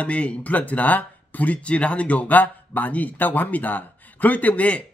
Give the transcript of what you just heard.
임플란트나 브릿지를 하는 경우가 많이 있다고 합니다. 그렇기 때문에.